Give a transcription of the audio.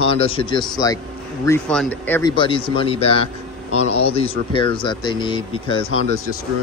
Honda should just like refund everybody's money back on all these repairs that they need, because Honda's just screwing.